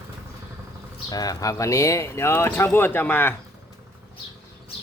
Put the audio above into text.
ครับวันนี้เดี๋ยวช่างบัวจะมา